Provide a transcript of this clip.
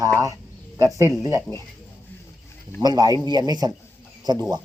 ขากับเส้นเลือดไง มันไหลเวียนไม่สะดวก